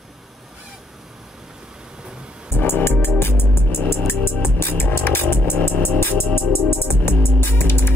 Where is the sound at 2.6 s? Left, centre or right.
Left.